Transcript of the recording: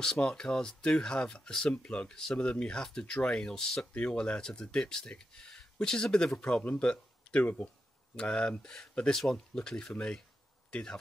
Smart cars do have a sump plug. Some of them you have to drain or suck the oil out of the dipstick, which is a bit of a problem, but doable. But this one, luckily for me, did have